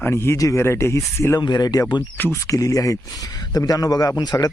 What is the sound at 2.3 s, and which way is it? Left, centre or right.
Speech, left.